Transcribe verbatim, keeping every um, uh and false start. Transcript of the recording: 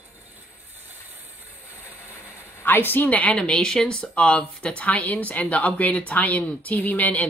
I've seen the animations of the Titans and the upgraded Titan T V Man and